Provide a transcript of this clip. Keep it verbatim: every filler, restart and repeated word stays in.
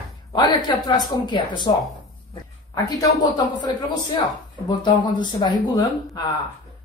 Olha aqui atrás como que é, pessoal. Aqui tá o botão que eu falei pra você, ó. O botão quando você vai regulando a,